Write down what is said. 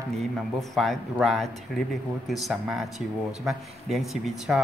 นี้ number five right livelihood คือสัมมาอาชีโวใช่ไหมเลี้ยงชีวิตชอบ